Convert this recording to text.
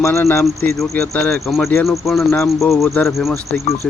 માના નામથી જો કે અત્યારે કમઢિયાનું પણ નામ બહુ વધારે ફેમસ થઈ ગયું છે.